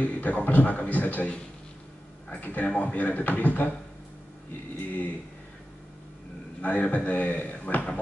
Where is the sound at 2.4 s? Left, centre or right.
Left.